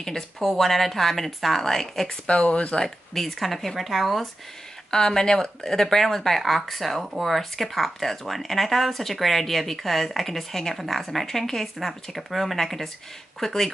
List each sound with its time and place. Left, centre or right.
0.0 s a woman's voice: centre
2.0 s speech: left
2.8 s speech: centre
4.9 s a woman's voice: centre